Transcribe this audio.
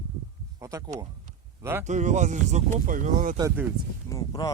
Отако. Да? Той вилазиш з окопа, і вона на тебе дивиться. Ну, правильно.